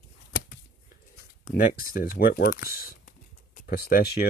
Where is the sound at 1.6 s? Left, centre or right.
Left.